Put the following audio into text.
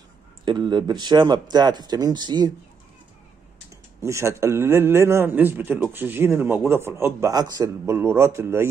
البرشامة بتاعة فيتامين سي مش هتقلل لنا نسبة الأكسجين الموجودة في الحوض، بعكس البلورات اللي هي.